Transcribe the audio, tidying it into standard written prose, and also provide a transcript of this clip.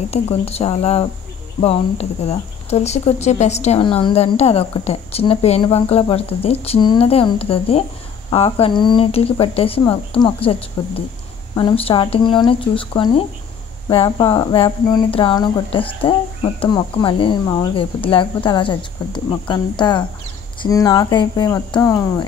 అయితే గొంతు చాలా బాగుంటుంది కదా. తులసికి వచ్చే పెస్ట్ ఏమన్నా ఉందంటే అదొక్కటే. చిన్న పేను బంకలా పడుతుంది, చిన్నదే ఉంటుంది అది. ఆకు అన్నిటికి పట్టేసి మొత్తం మొక్క చచ్చిపోద్ది. మనం స్టార్టింగ్లోనే చూసుకొని వేప నూనె ద్రావణం కొట్టేస్తే మొత్తం మొక్క మళ్ళీ మామూలుగా అయిపోద్ది, లేకపోతే అలా చచ్చిపోద్ది. మొక్క అంతా చిన్న ఆకు అయిపోయి మొత్తం.